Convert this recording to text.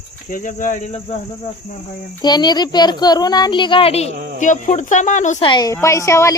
त्याच्या गाडीला झालंच असणार काय. त्यांनी रिपेअर करून आणली गाडी. तो पुढचा माणूस आहे, पैशावाले.